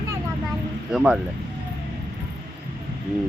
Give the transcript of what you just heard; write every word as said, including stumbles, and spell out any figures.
રમાડ લે. હમ.